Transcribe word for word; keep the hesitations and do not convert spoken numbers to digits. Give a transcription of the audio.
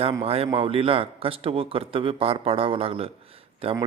या मायमाऊलीला कष्ट व कर्तव्य पार पाडावं लागलं. त्यामुळे.